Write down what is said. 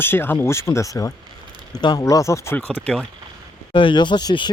시 한 50분 됐어요. 일단 올라와서 줄 거둘게요. 네, 6시.